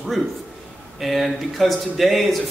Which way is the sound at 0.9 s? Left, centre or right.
Centre.